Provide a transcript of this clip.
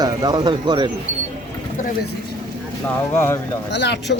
দামাদামি করেন। তাহলে 800।